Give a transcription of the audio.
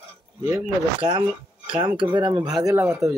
ये मतलब काम के बेरा में भागे लागत।